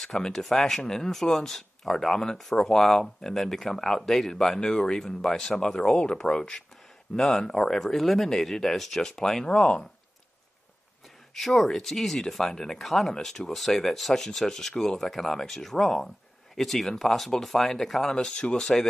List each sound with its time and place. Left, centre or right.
0.0 s speech: centre
11.3 s speech: centre